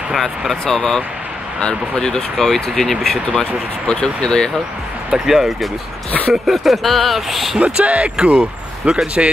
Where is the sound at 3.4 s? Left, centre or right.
Centre.